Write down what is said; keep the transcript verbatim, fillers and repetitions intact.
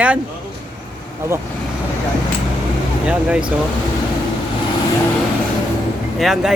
Ayan. Aba. Ayan guys, oh. Ayan, oh. Ayan guys.